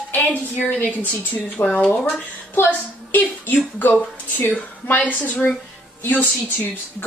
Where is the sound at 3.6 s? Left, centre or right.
Left.